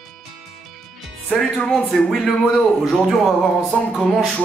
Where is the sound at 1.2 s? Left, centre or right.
Centre.